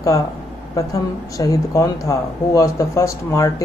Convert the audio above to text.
का प्रथम शहीद कौन था? Who was the first martyr?